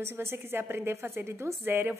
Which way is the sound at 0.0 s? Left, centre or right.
Right.